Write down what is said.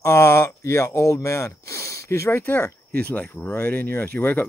Yeah, old man. He's right there. He's like right in your eyes. You wake up.